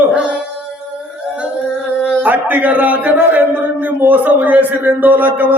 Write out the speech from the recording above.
అట్టిగా రాజనరేంద్రుణ్ణి మోసం చేసి రెండో లగ్గం.